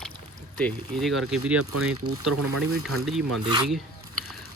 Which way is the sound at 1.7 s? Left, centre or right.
Right.